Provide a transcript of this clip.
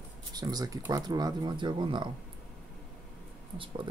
Nós temos aqui quatro lados e uma diagonal. Nós podemos